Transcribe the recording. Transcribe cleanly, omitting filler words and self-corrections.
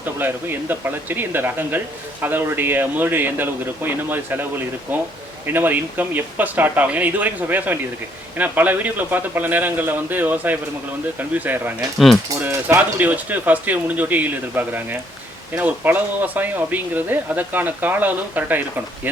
சூட்டபுளாக இருக்கும், எந்த பழச்செடி, எந்த ரகங்கள், அதனுடைய முதலீடு எந்த அளவுக்கு இருக்கும், என்ன மாதிரி செலவுகள் இருக்கும், என்ன மாதிரி இன்கம் எப்போ ஸ்டார்ட் ஆகும். ஏன்னா இது வரைக்கும் பேச வேண்டியது இருக்குது. ஏன்னா பல வீடியோக்களை பார்த்து பல நேரங்களில் வந்து விவசாய பெருமக்கள் வந்து கன்ஃபியூஸ் ஆயிடுறாங்க. ஒரு சாகுபடியை வச்சுட்டு ஃபர்ஸ்ட் இயர் முடிஞ்ச ஒட்டி ஈல்டு எதிர்பார்க்குறாங்க. ஏன்னா ஒரு பழ விவசாயம் அப்படிங்கிறது அதற்கான கால அளவு கரெக்டாக இருக்கணும்.